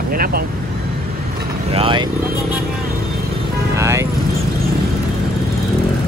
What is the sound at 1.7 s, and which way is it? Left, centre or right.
Speech, centre.